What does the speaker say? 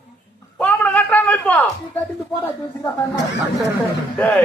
கோமணம் கட்டுறாங்க இப்போ. நீ கட்டிட்டு போடா வச்சுக்கிறாங்க. டேய்.